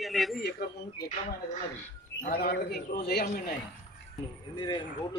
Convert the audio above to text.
అనేది ఎకరం ఎకరం అనేది ఉన్నది. మన దాంట్లోకి ఇంప్రూవ్ చేయి అమ్మిండు ఆయన. 8,000 రోడ్లు.